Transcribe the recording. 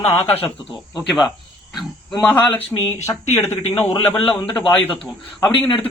ஆகாச தத்துவம். ஓகேவா? மகாலட்சுமி சக்தி எடுத்துக்கிட்டீங்கன்னா ஒரு லெவல்ல வந்துட்டு வாயு தத்துவம் அப்படின்னு.